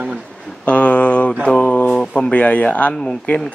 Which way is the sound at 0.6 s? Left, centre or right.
Left.